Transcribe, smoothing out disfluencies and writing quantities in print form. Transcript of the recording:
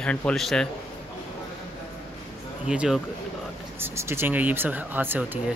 Hand polished है। ये जो स्टिचिंग है ये सब हाथ से होती है।